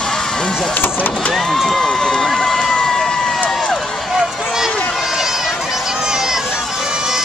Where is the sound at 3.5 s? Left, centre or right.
Centre.